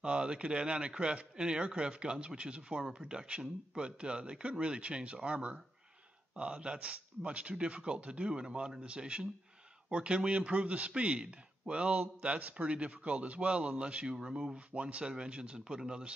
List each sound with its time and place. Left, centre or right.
0.0 s a man's voice: right
14.7 s a man's voice: right